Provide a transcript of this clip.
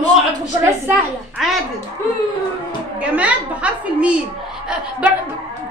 ما تفكرهاش سهلة. عادل. جماد بحرف الميم.